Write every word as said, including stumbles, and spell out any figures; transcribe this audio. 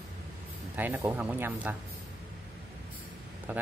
Mình thấy nó cũng không có nhâm ta.